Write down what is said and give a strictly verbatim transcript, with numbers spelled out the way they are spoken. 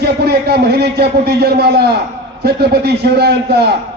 पूर्वी एका महिलेच्या पोटी जन्माला छत्रपती शिवरायांचा.